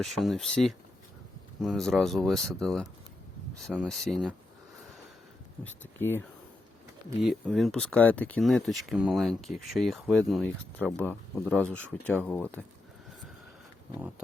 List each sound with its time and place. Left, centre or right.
0.0 s speech: centre
5.6 s speech: centre